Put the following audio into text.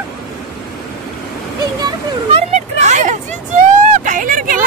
கையில இருக்க.